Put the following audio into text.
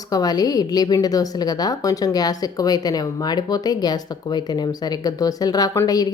పోసుకోవాలి. ఇడ్లీ పిండి దోశలు కదా, కొంచెం గ్యాస్ ఎక్కువైతేనేమో మాడిపోతాయి, గ్యాస్ తక్కువైతేనేమో సరిగ్గా దోశలు రాకుండా.